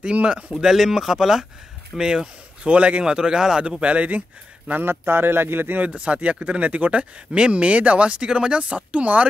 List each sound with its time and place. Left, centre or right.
0.0 s speech: right
0.6 s speech: centre
3.8 s speech: right
4.6 s speech: right
5.9 s speech: right